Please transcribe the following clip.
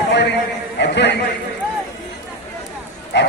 Fighting, a three.